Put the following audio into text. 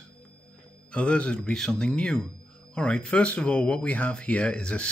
Others, it'll be something new. All right, first of all, what we have here is a